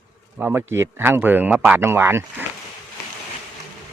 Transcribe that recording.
ว่ามากรีดฮังผึ้งมาปาดน้ำหวาน